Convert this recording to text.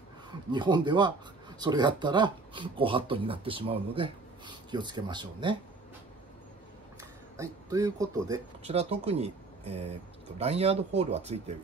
日本ではそれやったらご法度になってしまうので気をつけましょうね。はい、ということで、こちら特に、ランヤードホールはついて